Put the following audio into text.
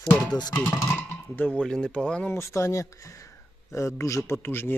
Фордовський в доволі непоганому стані. Дуже потужні.